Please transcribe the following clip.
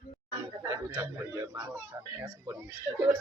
ได้รู้จักคนเยอะมาก คนที่เป็น